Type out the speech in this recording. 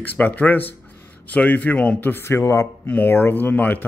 batteries. So if you want to fill up more of the Nytech